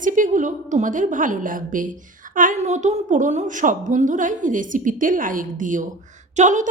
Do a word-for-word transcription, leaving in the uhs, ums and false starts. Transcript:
রেসিপিগুলো তোমাদের ভালো লাগবে। আর নতুন পুরনো সব বন্ধুরাই রেসিপিতে লাইক দিও। চলো।